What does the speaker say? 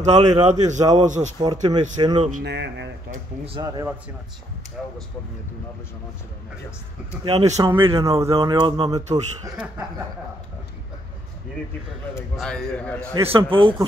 Da li radi Zavod za sport i medicinu? Ne, to je punkt za revakcinaciju. Evo, gospodin je tu nadležan, on će da vam objasni. Ja nisam omiljen ovde, oni odmah me tuže. Idi ti pregledaj, gospodin. Nisam povukao.